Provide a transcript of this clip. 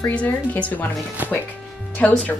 Freezer in case we want to make a quick toast or